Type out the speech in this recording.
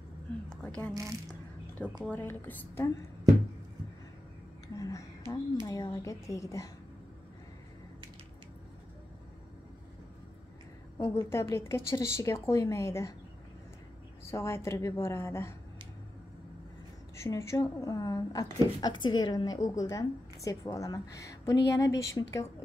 Qolganini ham to'kib yuboraylik ustidan. Mana hamma yog'iga tegdi. Уголь tabletka chirishiga qo'ymaydi, sog'aytirib yuboradi. Shuning uchun активированный уголь dan sepib olaman. Buni yana 5 minutga.